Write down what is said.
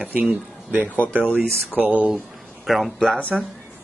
I think the hotel is called Crowne Plaza.